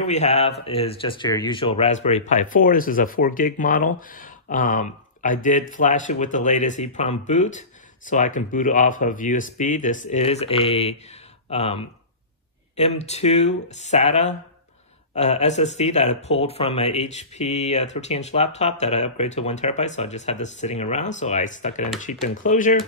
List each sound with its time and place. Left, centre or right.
0.0 s speech: left